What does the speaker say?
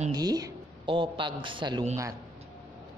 O pagsalungat.